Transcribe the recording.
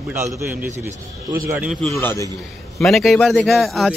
भी डाल देते हो MG series, तो इस गाड़ी में फ्यूज उड़ा देगी वो। मैंने कई बार देखा है।